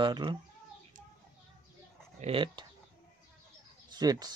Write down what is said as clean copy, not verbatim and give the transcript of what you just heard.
Girl ate sweets.